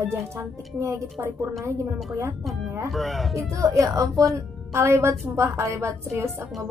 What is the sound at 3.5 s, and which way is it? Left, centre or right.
Speech, right.